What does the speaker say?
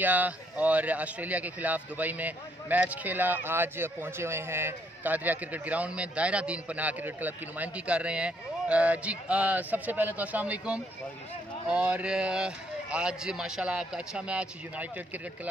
और ऑस्ट्रेलिया के ख़िलाफ़ दुबई में मैच खेला। आज पहुंचे हुए हैं कादरिया क्रिकेट ग्राउंड में, दायरा दीन पनाह क्रिकेट क्लब की नुमाइंदगी कर रहे हैं। जी, सबसे पहले तो अस्सलाम वालेकुम। और आज माशाल्लाह आपका अच्छा match United cricket club.